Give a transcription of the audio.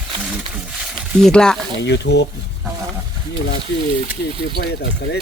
อีกละ ใน YouTube นี่ล่ะที่พ่อเฮ็ดก็เลย